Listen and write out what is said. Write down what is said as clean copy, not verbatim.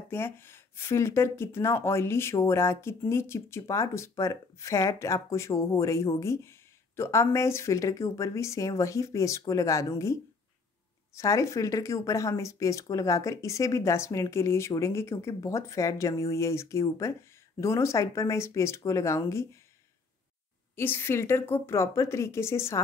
सकते हैं फ़िल्टर कितना ऑयली शो हो रहा है, कितनी चिपचिपाहट उस पर फैट आपको शो हो रही होगी। तो अब मैं इस फ़िल्टर के ऊपर भी सेम वही पेस्ट को लगा दूंगी। सारे फ़िल्टर के ऊपर हम इस पेस्ट को लगाकर इसे भी 10 मिनट के लिए छोड़ेंगे क्योंकि बहुत फैट जमी हुई है इसके ऊपर। दोनों साइड पर मैं इस पेस्ट को लगाऊंगी। इस फ़िल्टर को प्रॉपर तरीके से साफ।